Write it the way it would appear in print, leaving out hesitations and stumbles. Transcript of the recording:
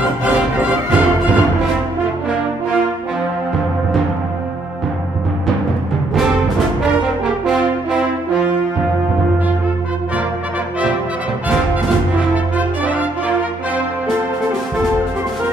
(no speech)